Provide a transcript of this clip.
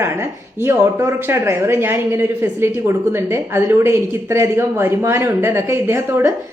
ഈ autorickshaw driver ഞാൻ ഇങ്ങനെ ഒരു ഫെസിലിറ്റി കൊടുക്കുന്നുണ്ട്, അതിലൂടെ എനിക്ക് ഇത്രയധികം വരുമാനമുണ്ട് എന്നൊക്കെ ഇദ്ദേഹത്തോട്